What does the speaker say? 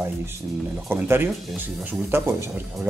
En los comentarios, que si resulta, pues a ver